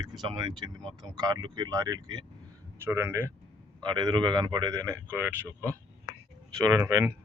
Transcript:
సంబంధించింది మొత్తం కార్లకి, లారీలకి. చూడండి, ఆడ ఎదురుగా కనపడేది కువైట్ సూక్. చూడండి ఫ్రెండ్.